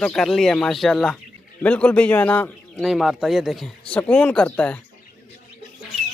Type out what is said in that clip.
तो कर लिया माशाल्लाह, बिल्कुल भी जो है ना नहीं मारता। ये देखें सुकून करता है।